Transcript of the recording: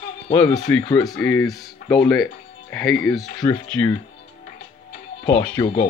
One of the secrets is don't let haters drift you past your goal.